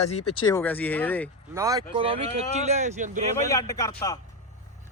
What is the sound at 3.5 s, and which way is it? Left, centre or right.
Speech, centre.